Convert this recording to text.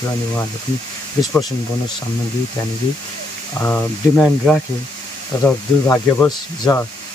अनि उहाँहरूले पनि 20% बोनस सम्बन्धी त्यहाँनिर डिमान्ड राखे। तर दुर्भाग्यवश हिजो।